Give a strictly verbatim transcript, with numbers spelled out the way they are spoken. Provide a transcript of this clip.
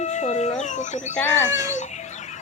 সুন্দর পুতুলটা।